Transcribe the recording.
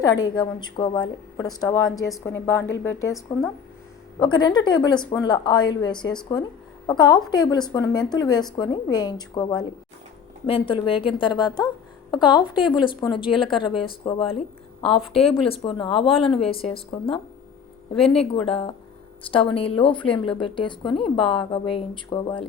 రెడీగా ఉంచుకోవాలి. ఇప్పుడు స్టవ్ ఆన్ చేసుకొని బాండిల్ పెట్టేసుకుందాం. ఒక 2 టేబుల్ స్పూన్ల ఆయిల్ వేసేసుకొని ఒక half table spoon మెంతులు వేసుకొని వేయించుకోవాలి. మెంతులు వేగిన తర్వాత ఒక half table spoon జీలకర్ర వేసుకోవాలి. Half table spoon ఆవాలను వేసేసుకుందాం. ఇవన్నీ కూడా స్టవ్ని లో ఫ్లేమ్లో పెట్టేసుకొని బాగా వేయించుకోవాలి.